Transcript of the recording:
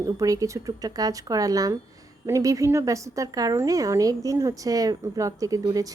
উপরে কিছু টুকটাক কাজ করালাম। মানে বিভিন্ন ব্যস্ততার কারণে অনেক দিন হচ্ছে ব্লগ থেকে দূরে।